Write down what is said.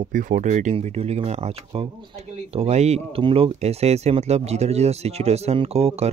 OP photo editing video लेके मैं आ चुका हूँ। तो भाई तुम लोग ऐसे ऐसे मतलब जिधर जिधर सिचुएशन को कर।